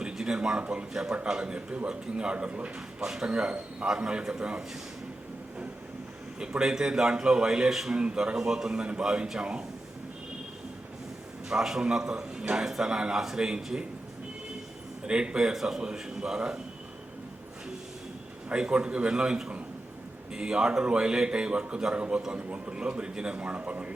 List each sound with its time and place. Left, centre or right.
0.0 s a sound: centre
0.3 s a man's voice: centre
3.0 s a man's voice: centre
6.4 s a man's voice: centre
11.4 s a man's voice: centre
15.0 s a man's voice: centre
18.4 s a man's voice: right